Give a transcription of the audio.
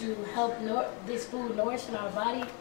To help this food nourish in our body.